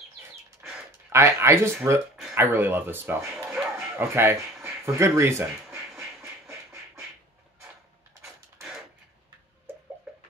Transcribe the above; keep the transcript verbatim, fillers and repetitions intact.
I, I just re- I really love this spell. Okay? For good reason.